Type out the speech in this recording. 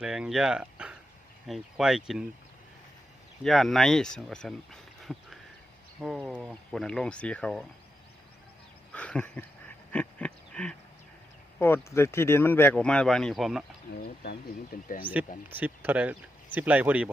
แปลงหญ้าให้ควายกิน หญ้าไนซ์ว่าซั่น โอ้ พุ่นน่ะโรงสีข้าว โอ้ แต่ที่ดินมันแหวกออกมาหว่างนี้พร้อมเนาะ เออ ตามจริงมันเป็นแปลงเดียวกัน 10 เท่าใด 10 ไร่พอดีบ่